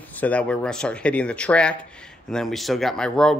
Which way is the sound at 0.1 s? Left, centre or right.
Centre.